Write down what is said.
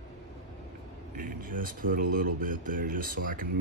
And just put a little bit there just so I can